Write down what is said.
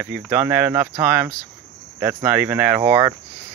If you've done that enough times, that's not even that hard.